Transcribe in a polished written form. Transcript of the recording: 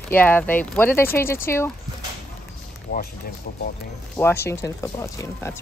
Yeah, what did they change it to? Washington football team. Washington football team. That's